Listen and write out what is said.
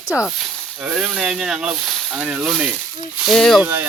7 മണി കഴിഞ്ഞാൽ ഞങ്ങൾ അങ്ങനെ ഉള്ളുണ്ണേ. ഏയോ.